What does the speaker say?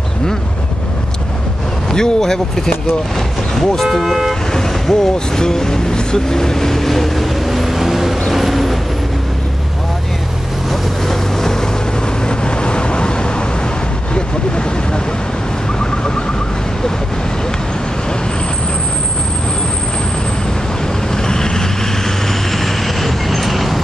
응? You have pretended most stupid. 아니, 이게 더비.